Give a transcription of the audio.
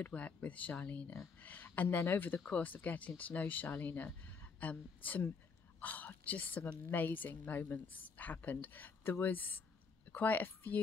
Work with Charlena. And then over the course of getting to know Charlena, just some amazing moments happened. There was quite a few.